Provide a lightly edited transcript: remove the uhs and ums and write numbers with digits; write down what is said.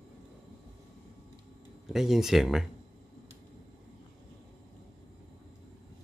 ได้ยินเสียงไหม?